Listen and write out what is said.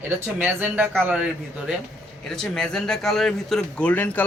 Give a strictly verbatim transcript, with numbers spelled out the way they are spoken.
এটা হচ্ছে ম্যাজেন্ডা কালারের ভিতরে, এটা হচ্ছে ম্যাজেন্ডা কালারের ভিতরে গোল্ডেন কালার।